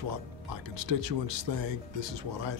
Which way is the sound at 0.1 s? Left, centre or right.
Right.